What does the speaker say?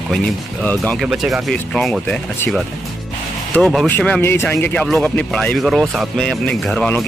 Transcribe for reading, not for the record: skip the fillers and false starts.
कोई नहीं, गांव के बच्चे काफ़ी स्ट्रांग होते हैं, अच्छी बात है। तो भविष्य में हम यही चाहेंगे कि आप लोग अपनी पढ़ाई भी करो, साथ में अपने घर वालों की।